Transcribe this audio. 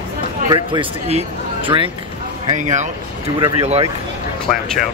Great place to eat, drink, hang out, do whatever you like. Clam chowder.